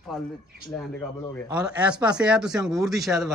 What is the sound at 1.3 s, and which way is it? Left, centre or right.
Speech, centre.